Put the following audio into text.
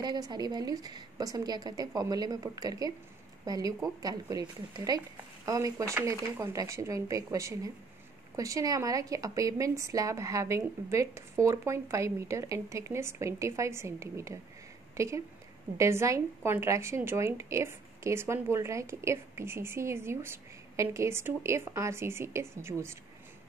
रहेगा सारी वैल्यूज़, बस हम क्या करते हैं फॉर्मूले में पुट करके वैल्यू को कैलकुलेट करते हैं, राइट। अब हम एक क्वेश्चन लेते हैं, कॉन्ट्रैक्शन जॉइंट पे एक क्वेश्चन है। क्वेश्चन है हमारा कि a pavement slab having width 4.5 metre and thickness 25 centimetre, ठीक है। Design contraction joint if case 1 बोल रहा है कि if PCC is used and case 2 if RCC is used।